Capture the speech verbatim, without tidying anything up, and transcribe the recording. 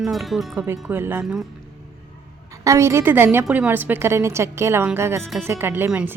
ಅನ್ನೋರ್ಗು ಹುರ್ಕೋಬೇಕು ಎಲ್ಲನೂ. ನಾವು ಈ ರೀತಿ ಧನಿಯಾ ಪುಡಿ ಮಾಡಿಸ್ಬೇಕಾದ್ರೆ ಚಕ್ಕೆ, ಲವಂಗ, ಗಸಗಸೆ, ಕಡಲೆ, ಮೆಣಸಿನ.